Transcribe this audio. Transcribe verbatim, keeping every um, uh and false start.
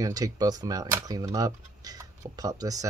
I'm gonna take both of them out and clean them up. We'll pop this